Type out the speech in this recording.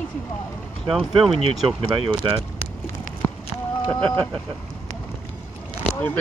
No, I'm filming you talking about your dad.